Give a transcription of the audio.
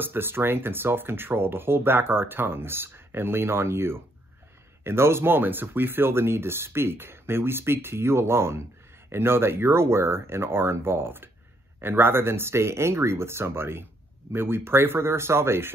The strength and self-control to hold back our tongues and lean on you. In those moments, if we feel the need to speak, may we speak to you alone and know that you're aware and are involved. And rather than stay angry with somebody, may we pray for their salvation.